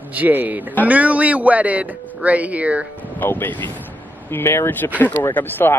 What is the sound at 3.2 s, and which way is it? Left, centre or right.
Speech, left.